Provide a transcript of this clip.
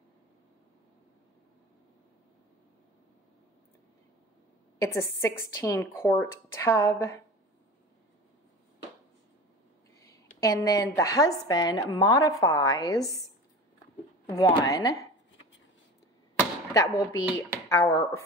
It's a 16 quart tub. And then the husband modifies one that will be our